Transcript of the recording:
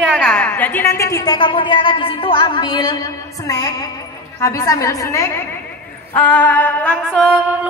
Mutiara. Jadi nanti di TK Mutiara di situ ambil snack, habis ambil snack langsung.